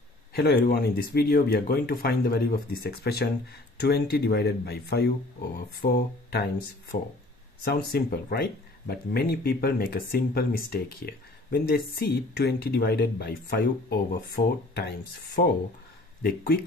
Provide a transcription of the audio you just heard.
Hello everyone, in this video we are going to find the value of this expression 20 divided by 5 over 4 times 4. Sounds simple, right? But many people make a simple mistake here. When they see 20 divided by 5 over 4 times 4, they quickly